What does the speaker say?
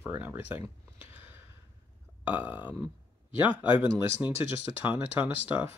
And everything. Yeah, I've been listening to just a ton of stuff.